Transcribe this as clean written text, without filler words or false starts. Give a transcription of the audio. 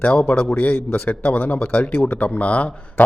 தேவைப்படக்கூடிய இந்த செட்டை வந்து நம்ம கழட்டி விட்டுட்டோம்னா.